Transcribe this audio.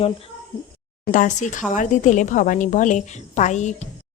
দাসী খাবার দিতে এলে ভবানী বলে, পাইক।